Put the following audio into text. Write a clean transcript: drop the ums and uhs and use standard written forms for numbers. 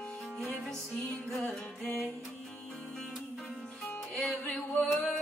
Every single day, every word.